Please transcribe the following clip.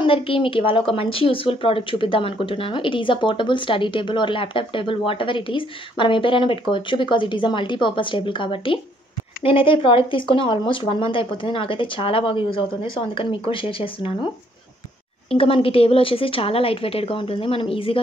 అందరికీ మీకు ఇవాళ ఒక మంచి యూస్ఫుల్ ప్రోడక్ట్ చూపిద్దాం అనుకుంటున్నాను. It is a portable study table or laptop table, whatever it is. మనం ఏ పేరైనా పెట్టుకోవచ్చు, because it is a multipurpose table కాబట్టి. నేనైతే ఈ ప్రోడక్ట్ తీసుకుని ఆల్మోస్ట్ 1 మంత్ అయిపోతుంది. నాకైతే చాలా బాగా యూజ్ అవుతుంది. సో అందుకని మీకు కూడా షేర్ చేస్తున్నాను. ఇంకా మనకి టేబుల్ వచ్చేసి చాలా లైట్ వెయిటెడ్గా ఉంటుంది. మనం ఈజీగా